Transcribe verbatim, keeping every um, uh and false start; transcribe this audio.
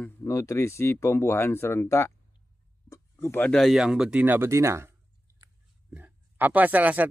Nutrisi pembuahan serentak kepada yang betina-betina. Apa salah satu